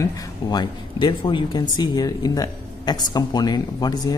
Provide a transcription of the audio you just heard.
Y. Therefore you can see here in the x component, what is here?